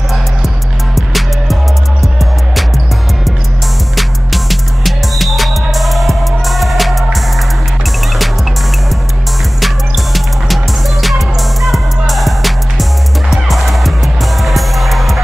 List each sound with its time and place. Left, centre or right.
0.9 s music: centre
3.9 s music: centre
9.6 s music: centre